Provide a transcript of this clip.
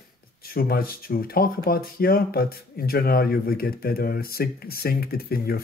Too much to talk about here, but in general, you will get better sync between your